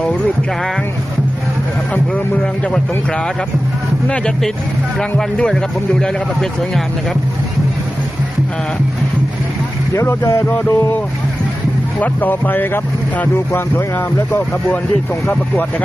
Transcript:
รูปช้าง นะครับอำเภอเมืองจังหวัดสงขลาครับ น่าจะติดรางวัลด้วยนะครับ ผมดูแล้วนะครับประเภทสวยงามนะครับ เดี๋ยวเราจะรอดู วัดต่อไปครับดูความสวยงามแล้วก็ขบวนที่ส่งเข้าประกวดนะครับ